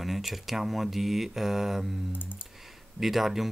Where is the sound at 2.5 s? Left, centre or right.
Centre.